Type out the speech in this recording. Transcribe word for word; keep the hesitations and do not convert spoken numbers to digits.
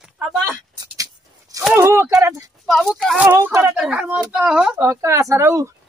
अब ओहो करत बाबू कहाँ ओहो करत। मारता हो? का सरऊ।